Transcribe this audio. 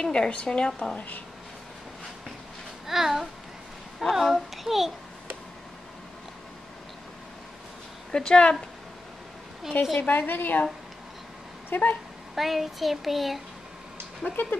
Fingers, your nail polish. Oh. Oh, pink. Good job. Okay, say bye video. Say bye. Bye, video. Look at the